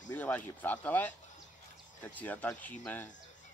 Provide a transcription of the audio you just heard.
Milí vážení přátelé, teď si natáčíme.